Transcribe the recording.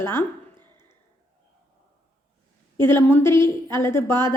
இதில் முந்திரி அல்லது பாதாம்.